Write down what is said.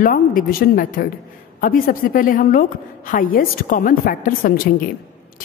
Long division method. अभी सबसे पहले हम लोग highest common factor समझेंगे।